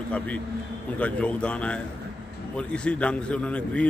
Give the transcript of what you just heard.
काफ़ी उनका योगदान है और इसी ढंग से उन्होंने ग्रीन।